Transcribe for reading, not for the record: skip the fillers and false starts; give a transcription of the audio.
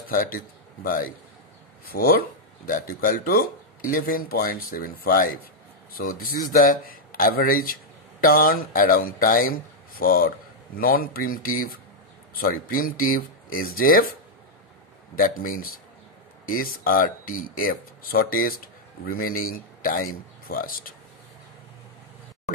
30 by 4, that equal to 11.75. So this is the average turn around time for non-preemptive, sorry, preemptive SJF, that means SRTF, shortest remaining time first.